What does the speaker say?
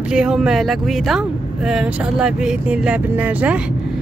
ليهم la guida ان شاء الله بإذن الله بالنجاح.